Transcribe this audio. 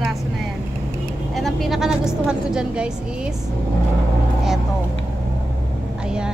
Piraso na yan. And ang pinaka nagustuhan ko dyan guys is eto. Ayan.